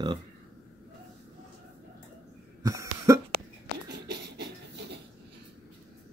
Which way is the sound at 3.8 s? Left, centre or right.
Right.